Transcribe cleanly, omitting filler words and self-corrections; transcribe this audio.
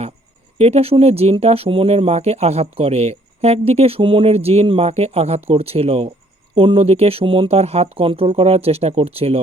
এটা শুনে জিনটা সুমনের মাকে আঘাত করে। একদিকে সুমনের জিন মাকে আঘাত করছিল, অন্যদিকে সুমন তার হাত কন্ট্রোল করার চেষ্টা করছিল।